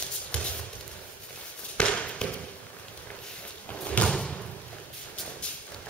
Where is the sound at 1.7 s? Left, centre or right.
Left.